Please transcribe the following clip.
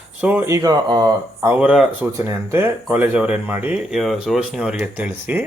So ಈಗ ಅವರ ಸೂಚನೆಯಂತೆ ಕಾಲೇಜ್ ಅವ್ರು ಏನು ಮಾಡಿ, ರೋಶ್ನಿ ಅವರಿಗೆ ತಿಳಿಸಿ.